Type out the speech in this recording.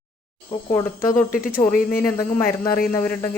അപ്പോൾ കൊടുത്ത തൊട്ടിട്ട് ചൊറിയുന്നതിന് എന്തെങ്കിലും മരുന്നറിയുന്നവരുണ്ടെങ്കിൽ.